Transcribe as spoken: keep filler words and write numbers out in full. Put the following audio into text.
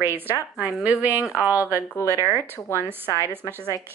Raised up. I'm moving all the glitter to one side as much as I